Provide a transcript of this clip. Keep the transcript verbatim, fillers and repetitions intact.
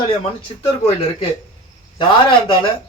அம்மன் சித்தர் கோயில் இருக்கு. யாராக இருந்தாலும்.